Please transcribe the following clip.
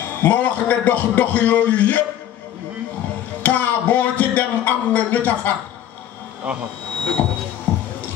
Ma wax ne dox dox yooyu yëpp, camp boo ci dem am na ñu ca far.